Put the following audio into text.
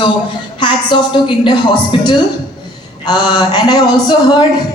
So hats off to Kinder Hospital. And I also heard